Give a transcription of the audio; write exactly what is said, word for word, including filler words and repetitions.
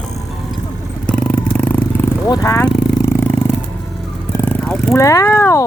โอ้ทาง เอากูแล้ว